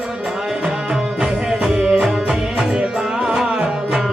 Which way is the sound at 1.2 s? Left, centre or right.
Right.